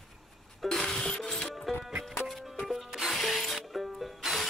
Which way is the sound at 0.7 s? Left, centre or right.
Centre.